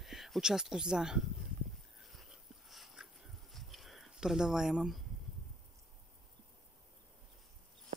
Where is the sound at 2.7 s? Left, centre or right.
Centre.